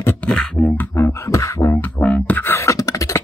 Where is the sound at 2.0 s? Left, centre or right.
Centre.